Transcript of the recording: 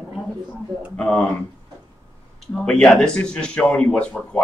But yeah, this is just showing you what's required.